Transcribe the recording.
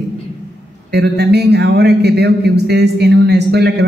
Pero también ahora que veo que ustedes tienen una escuela que